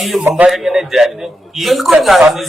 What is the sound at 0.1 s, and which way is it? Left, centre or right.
A man's voice, centre.